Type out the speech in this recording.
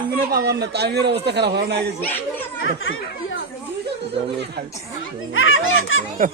পাবার না, টাইমের অবস্থা খারাপ হওয়া গেছে।